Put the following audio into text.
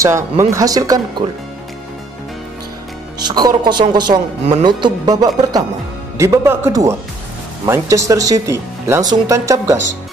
Menghasilkan gol. Skor 0-0 menutup babak pertama. Di babak kedua, Manchester City langsung tancap gas.